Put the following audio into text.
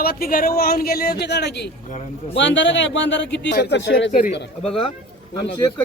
गावातली घरं वाहून गेले ते काढा की. बांधारा काय, बांधारा किती? शेतकरी बघा, आमचे एक.